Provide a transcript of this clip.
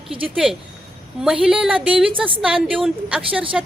की जिथे महिलेला देवीचं स्थान देऊन अक्षरशः.